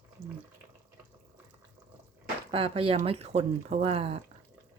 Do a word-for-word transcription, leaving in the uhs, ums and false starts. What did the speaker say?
ป้าพยายามไม่คนเพราะว่า